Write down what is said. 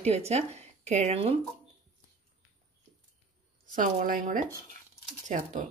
വെച്ച കിഴങ്ങും സവോളയും കൂടെ ചേർത്ത്.